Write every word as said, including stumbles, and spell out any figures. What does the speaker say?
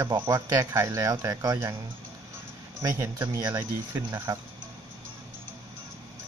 บอกว่าแก้ไขแล้วแต่ก็ยัง ไม่เห็นจะมีอะไรดีขึ้นนะครับ